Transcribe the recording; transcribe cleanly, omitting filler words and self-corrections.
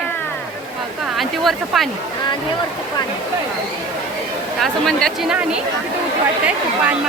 हा का? आणि ते वरचं पाणी. आणि हे वरचं पाणी. तर असं म्हणतात न्हाणी तिथं होती वाटतंय, खूप पाणी.